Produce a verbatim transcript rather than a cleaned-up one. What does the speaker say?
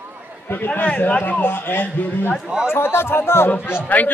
Ticket by Sharad Amla and J D. Thank you.